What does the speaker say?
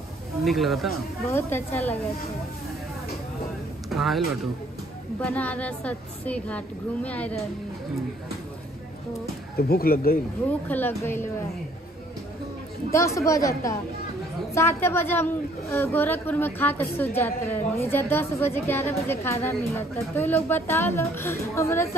निक लगता? बहुत अच्छा लगा था। कहाँ आइल बाटू? बनारस अस्सी घाट घूमे आए रहनी। तो भूख लग गई? भूख लग गई बा। 10 बजता, 7 बजे हम गोरखपुर में खा के सो जात रहनी। जब 10 बजे 11 बजे खाना मिलता। तो लोग बता लो हमरा।